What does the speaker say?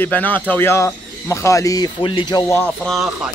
بناته وياه مخاليف واللي جوا افراخ.